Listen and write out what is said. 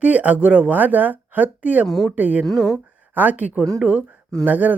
ಅತಿ ಹಗುರವಾದ ಹತ್ತಿಯ ಮೂಟೆಯನ್ನು ಹಾಕಿಕೊಂಡು ನಗರದ.